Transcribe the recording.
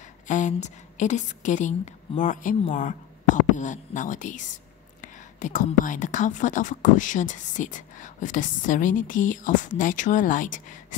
and it is getting more and more popular nowadays. They combine the comfort of a cushioned seat with the serenity of natural light.